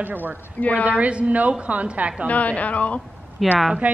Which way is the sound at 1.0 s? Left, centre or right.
Right.